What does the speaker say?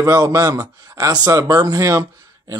Of Alabama, outside of Birmingham, and